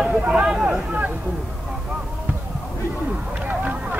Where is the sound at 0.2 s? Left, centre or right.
Centre.